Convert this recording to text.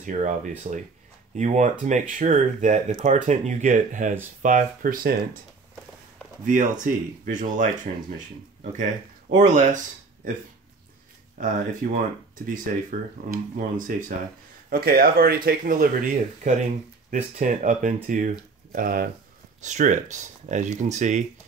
Here, obviously. You want to make sure that the car tint you get has 5% VLT, visual light transmission, okay? Or less if you want to be safer, more on the safe side. Okay, I've already taken the liberty of cutting this tent up into strips, as you can see.